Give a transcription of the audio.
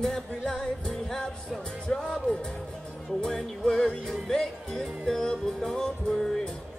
Every life we have some trouble, but when you worry, you make it double. Don't worry.